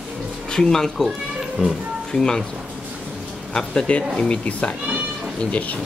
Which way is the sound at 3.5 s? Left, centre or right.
Centre.